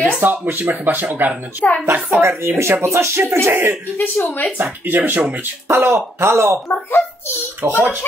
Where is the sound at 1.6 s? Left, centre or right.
Left.